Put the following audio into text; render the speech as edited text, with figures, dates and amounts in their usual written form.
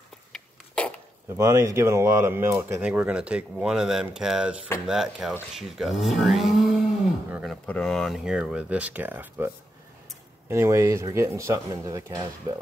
So Bonnie's giving a lot of milk. I think we're going to take one of them calves from that cow because she's got three. And we're going to put it on here with this calf. But anyways, we're getting something into the calf's belly.